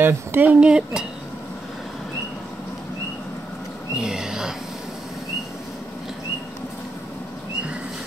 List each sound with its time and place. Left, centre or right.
0.0 s speech: right
0.6 s speech: centre
4.0 s speech: centre